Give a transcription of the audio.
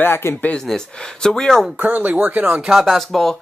Back in business. So we are currently working on COD Basketball.